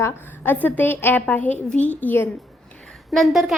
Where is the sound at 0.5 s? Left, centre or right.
Left.